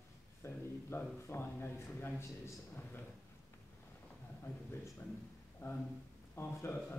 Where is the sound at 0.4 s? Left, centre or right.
Left.